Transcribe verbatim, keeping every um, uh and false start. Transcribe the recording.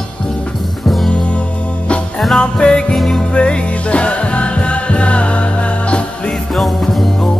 And I'm begging you, baby, please don't go.